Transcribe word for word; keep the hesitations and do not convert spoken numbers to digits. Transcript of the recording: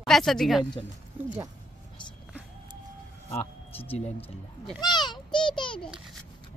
पैसा दिखा। चल जा। आ चिज्जी लेने चल।